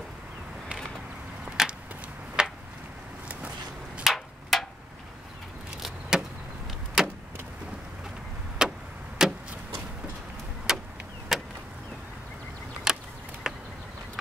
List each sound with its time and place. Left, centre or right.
1.6 s a sound: centre
4.0 s tick-tock: centre
5.8 s vehicle: centre
8.6 s clock: centre
9.2 s vehicle: centre
10.7 s vehicle: centre
12.9 s a sound: centre